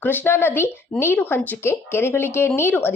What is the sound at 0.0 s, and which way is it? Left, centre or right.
A woman's voice, left.